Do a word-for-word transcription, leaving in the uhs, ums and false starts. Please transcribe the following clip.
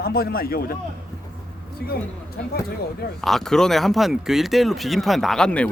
한 번만 이겨보자. 지금 전판 저희가 어디랑 아, 그러네. 한 판 그 일 대일로 비긴 판 나갔네.